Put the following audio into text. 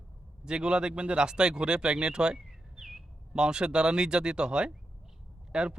যেগুলা দেখবেন যে রাস্তায় ঘুরে প্রেগনেন্ট হয়, মানুষের দ্বারা নির্যাতিত হয়। এরপর।